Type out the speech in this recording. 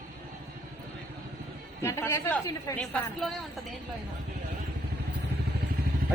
గంట చేసి వచ్చిండు ఫ్రెండ్స్. ఫస్ట్ లోనే ఉంటది దేంట్లో అయినా.